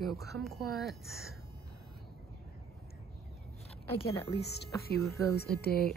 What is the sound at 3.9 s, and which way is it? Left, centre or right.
Speech, centre.